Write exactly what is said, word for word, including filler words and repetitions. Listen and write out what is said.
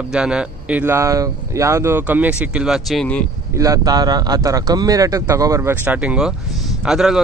ಕಬ್ಜಾನೆ, ಇಲ್ಲ ಯಾವುದು ಕಮ್ಮಿಗೆ ಸಿಕ್ಕಿಲ್ವಾ ಚೀನಿ, ಇಲ್ಲ ತಾರ, ಆ ಥರ ಕಮ್ಮಿ ರೇಟಿಗೆ ತಗೊಬರ್ಬೇಕು ಸ್ಟಾರ್ಟಿಂಗು. ಅದ್ರಲ್ಲಿ.